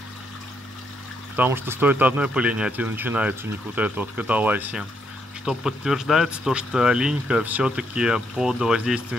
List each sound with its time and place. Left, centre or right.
1.3 s speech: centre